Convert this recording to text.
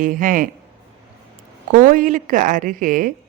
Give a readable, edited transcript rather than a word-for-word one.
हैं. கோயிலுக்கு அருகே.